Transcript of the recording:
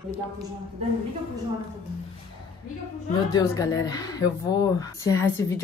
Ligar pro Jonathan. Dani, liga pro Jonathan. Liga pro Jonathan. Meu Deus, galera, eu vou encerrar esse vídeo.